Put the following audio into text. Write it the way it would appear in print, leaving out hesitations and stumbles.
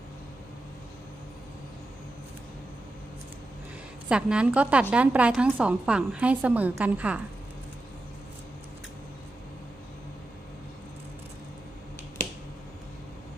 จากนั้นก็ตัดด้านปลายทั้งสองฝั่งให้เสมอกันค่ะ